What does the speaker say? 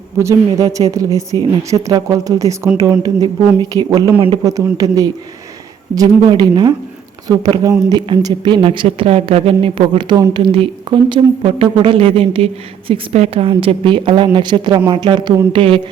భుజం మీద చేతులు వేసి నక్షత్ర కొలతలు తీసుకుంటూ ఉంటుంది. భూమికి ఒళ్ళు మండిపోతూ ఉంటుంది. జిమ్ బాడీనా సూపర్గా ఉంది అని చెప్పి నక్షత్ర గగన్ని పొగుడుతూ ఉంటుంది. కొంచెం పొట్ట కూడా లేదేంటి, సిక్స్ ప్యాక్ అని చెప్పి అలా నక్షత్ర మాట్లాడుతూ ఉంటే.